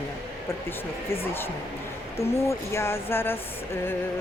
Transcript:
Практично фізичне. Тому я зараз.